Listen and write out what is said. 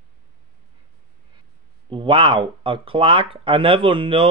Wow, a clock? I never know.